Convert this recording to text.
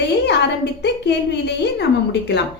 ஆரம்பித்து கேள்வியிலேயே நாம முடிக்கலாம்.